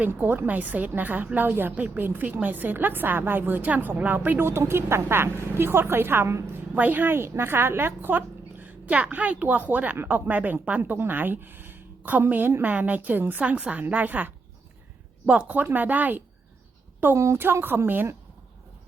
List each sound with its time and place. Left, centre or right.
0.2 s a woman's voice: right
6.7 s speech: right
17.2 s a woman's voice: right
17.4 s a woman's voice: right